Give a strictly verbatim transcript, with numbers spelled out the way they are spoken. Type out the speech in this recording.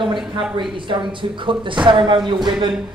Dominic Cadbury is going to cut the ceremonial ribbon.